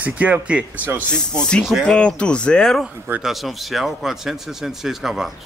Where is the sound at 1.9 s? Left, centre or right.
Centre.